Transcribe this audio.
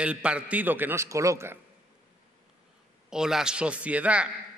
El partido que nos coloca o la sociedad.